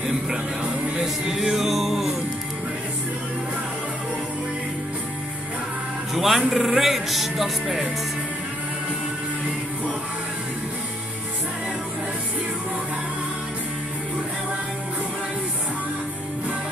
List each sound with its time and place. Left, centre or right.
0.9 s music: centre
6.1 s speech: centre